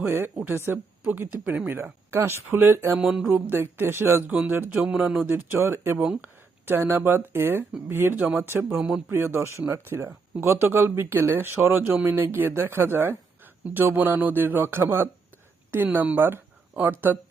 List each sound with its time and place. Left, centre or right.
0.0 s speech: right
3.0 s a sound: centre
3.2 s speech: right
4.3 s speech: centre
4.9 s speech: centre
5.3 s speech: right